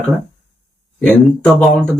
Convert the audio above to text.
అక్కడ ఎంత బాగుంటుంది.